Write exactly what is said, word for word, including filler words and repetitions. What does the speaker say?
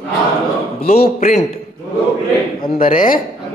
Blue print ಅಂದರೆ.